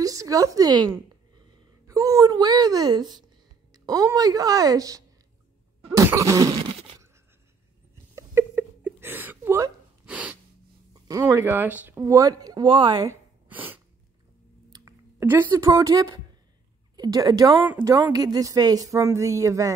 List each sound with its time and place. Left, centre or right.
0.0 s speech: centre
1.9 s a woman's voice: centre
5.9 s cough: centre
8.1 s a sound: centre
10.9 s a woman's voice: centre
13.5 s sneeze: centre
14.7 s a woman's voice: centre